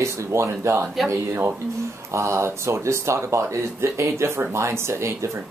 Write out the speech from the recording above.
Basically one and done. Yep. I mean, you know, so just talk about is any different mindset, any different.